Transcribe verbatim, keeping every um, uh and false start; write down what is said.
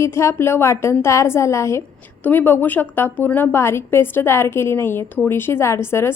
इथे आपलं वाटण तयार झालं आहे. तुम्ही बघू शकता पूर्ण बारीक पेस्ट तयार केली नाही आहे, थोडीशी जाडसरच.